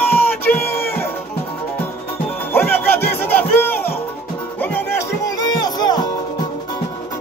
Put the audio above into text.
Oi, minha cadência da vila! Oi, meu mestre Moleza!